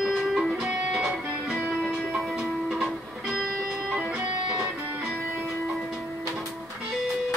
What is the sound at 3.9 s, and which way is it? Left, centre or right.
Music, centre.